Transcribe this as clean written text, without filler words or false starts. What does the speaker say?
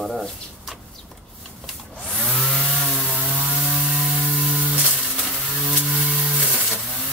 ได้